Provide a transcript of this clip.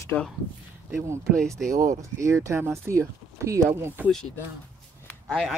Store. They won't place their orders. Every time I see a pea, I won't push it down. I